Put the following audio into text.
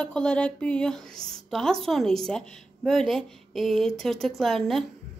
Olarak büyüyor. Daha sonra ise böyle tırtıklarını.